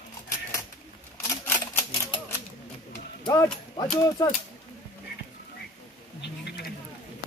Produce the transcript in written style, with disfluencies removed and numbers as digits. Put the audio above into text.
Guard, बाजू sauce.